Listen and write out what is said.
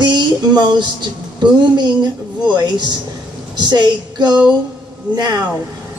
The most booming voice say, "Go now.